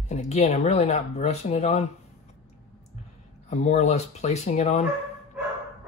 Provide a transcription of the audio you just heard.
And again, I'm really not brushing it on. I'm more or less placing it on.